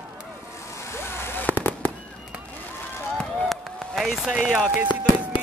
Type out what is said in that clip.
É isso aí, ó, que esse